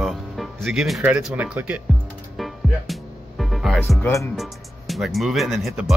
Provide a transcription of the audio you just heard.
Is it giving credits when I click it? Yeah. All right, so go ahead and like move it and then hit the button.